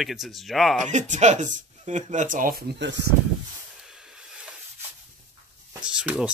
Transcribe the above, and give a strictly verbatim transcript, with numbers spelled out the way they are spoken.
Like it's its job. It does. That's all from this. It's a sweet little.